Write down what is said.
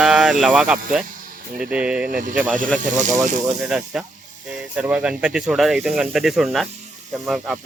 लवा कापतोय, म्हणजे ते नदीच्या बाजूला सर्व गवत उगवलेलं असतं, ते सर्व गणपती सोडा, इथून गणपती सोडणार. तर मग.